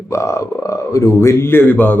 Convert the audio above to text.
ഒരു വലിയ വിഭാഗം.